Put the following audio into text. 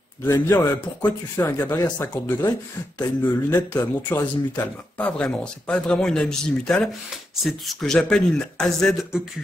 Vous allez me dire, pourquoi tu fais un gabarit à 50 degrés? Tu as une lunette monture azimutale. Pas vraiment, c'est pas vraiment une azimutale, c'est ce que j'appelle une AZEQ.